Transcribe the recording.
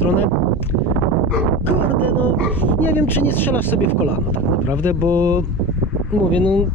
Stronę. Kurde, no nie wiem, czy nie strzelasz sobie w kolano tak naprawdę, bo mówię, no.